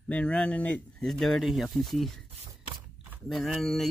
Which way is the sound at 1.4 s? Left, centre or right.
Centre.